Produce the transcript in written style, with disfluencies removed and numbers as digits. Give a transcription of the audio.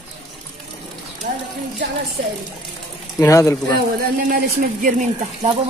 هذا الحين رجعنا السائل من هذا البقعة. أيوه، لأن مالش متجر من تحت. لا.